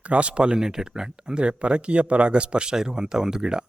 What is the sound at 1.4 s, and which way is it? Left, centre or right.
Speech, right.